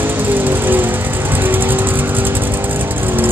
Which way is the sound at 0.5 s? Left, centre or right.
Right.